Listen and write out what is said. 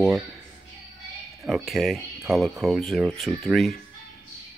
Okay, color code 023.